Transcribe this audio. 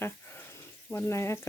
ค่ะ วันไหนอากาศ